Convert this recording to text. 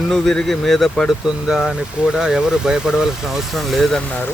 విరిగి మీద పడుతుందా అని కూడా ఎవరు భయపడవలసిన అవసరం లేదన్నారు.